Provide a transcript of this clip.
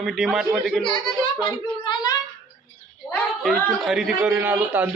आम्ही डीमार्ट मध्ये गेलो होतो मस्त. हे इथून खरेदी करून आलो तांदूळ.